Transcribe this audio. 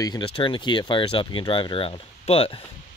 You can just turn the key, it fires up, you can drive it around. But